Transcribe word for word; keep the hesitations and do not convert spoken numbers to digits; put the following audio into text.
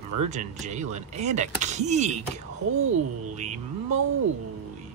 Emergent Jalen and a Keeg. Holy moly.